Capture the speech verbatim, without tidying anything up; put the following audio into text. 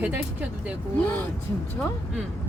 배달시켜도 되고. 진짜? 응.